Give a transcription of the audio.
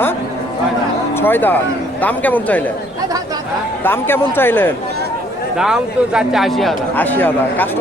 হ্যাঁ? 6 দাঁত। দাম কেমন চাইলেন? দাম কেমন চাইলেন? দাম তো যাচ্ছে 80,000। 80,000।